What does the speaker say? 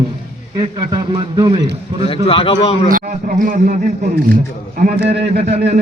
Cake কাটার মাধ্যমে একটু আগাবো আমরা। রহমত নাজিল করুন। আমাদের এই ব্যাটালিয়ন।